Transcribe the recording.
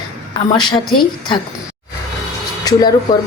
আমার সাথেই থাকুন। চুলার উপর।